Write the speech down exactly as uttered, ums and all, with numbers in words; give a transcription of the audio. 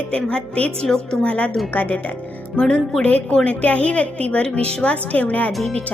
तेव्हा तेच लोक तुम्हाला धोका देतात. म्हणून पुढे कोणत्याही व्यक्तीवर विश्वास ठेवण्याआधी विचार.